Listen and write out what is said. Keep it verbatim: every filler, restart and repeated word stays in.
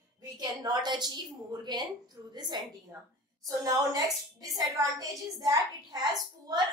We cannot achieve more gain through this antenna. So now next disadvantage is that it has poor